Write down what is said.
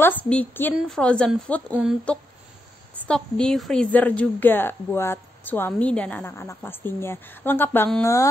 Plus bikin frozen food untuk stok di freezer juga buat suami dan anak-anak pastinya. Lengkap banget.